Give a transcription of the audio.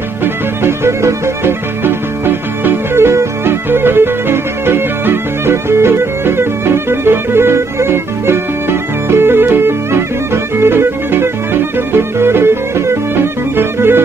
(no speech)